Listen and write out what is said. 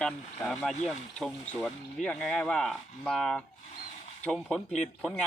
กันมาเยี่ยมชมสวนเรียกง่าย ๆ ว่ามา ชมผลผลิตผลงาน